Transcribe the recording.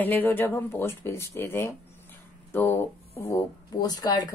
पहले तो जब हम पोस्ट भेजते थे तो वो पोस्ट कार्ड।